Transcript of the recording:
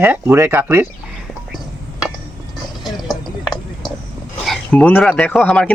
হ্যাঁ, গুড়ের কাকরির। বন্ধুরা দেখো, হামার।